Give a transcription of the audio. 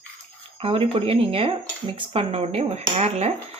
அவுரி பொடியை நீங்கள் மிக்ஸ் பண்ண உடனே உங்கள் ஹேரில்